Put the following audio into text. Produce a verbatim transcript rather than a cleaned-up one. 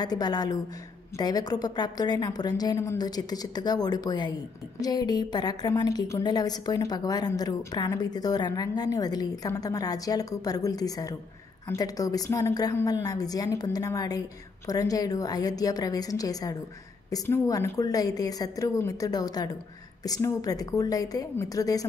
బలాలు దైవకృప ప్రాప్తుడైన పురంజయుని ముందు చిత్తుచిత్తుగా ఓడిపోయాయి. పురంజయుడి పరాక్రమానికి గుండెలవిసిపోయిన పగవారందరూ ప్రాణభీతితో రణరంగాన్ని వదిలి తమ తమ రాజ్యాలకు పరుగులు తీశారు. అంతటితో విష్ణు అనుగ్రహం వలన విజయాన్ని పొందినవాడై పురంజయుడు అయోధ్య ప్రవేశం చేశాడు. విష్ణువు అనుకూలుడైతే శత్రువు మిత్రుడవుతాడు. విష్ణువు ప్రతికూలుడైతే మిత్రుదేశం.